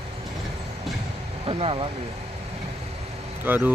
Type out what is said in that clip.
น่ารักดี ก็ดู